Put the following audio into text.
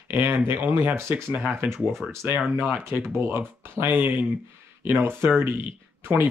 And they only have 6.5-inch woofers. They are not capable of playing, you know, 30, 25